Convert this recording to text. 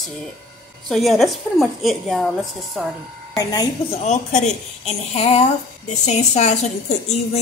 So yeah, that's pretty much it, y'all. Let's get started. All right, now you supposed to all cut it in half, the same size so you can cook evenly.